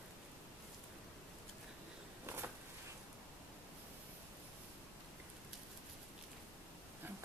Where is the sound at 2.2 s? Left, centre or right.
Right.